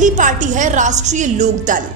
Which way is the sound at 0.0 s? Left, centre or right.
Right.